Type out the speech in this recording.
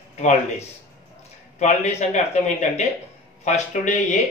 12 days. 12 days అంటే అర్థం ఏంటంటే ఫస్ట్ డే ఏ.